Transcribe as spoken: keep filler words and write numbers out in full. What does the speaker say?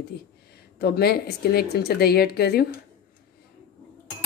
थी। तो अब मैं इसके अंदर एक चमचा दही ऐड कर रही हूँ।